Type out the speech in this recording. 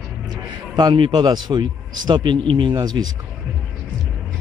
Pan mi poda swój stopień, imię i nazwisko.